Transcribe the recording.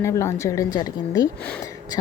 Launch చేయడం జరిగింది.